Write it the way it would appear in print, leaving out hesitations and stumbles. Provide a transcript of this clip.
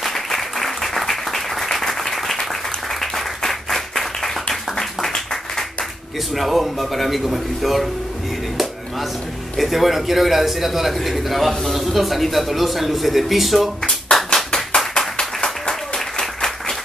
Que es una bomba para mí como escritor y director además. Bueno, quiero agradecer a toda la gente que trabaja con nosotros, Anita Tolosa en Luces de Piso.